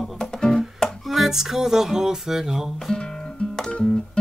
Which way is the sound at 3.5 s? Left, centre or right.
Centre.